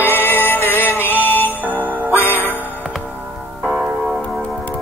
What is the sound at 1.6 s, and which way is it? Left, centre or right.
Music, right.